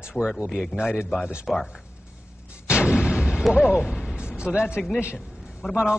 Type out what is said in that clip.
That's where it will be ignited by the spark. Whoa! So that's ignition. What about all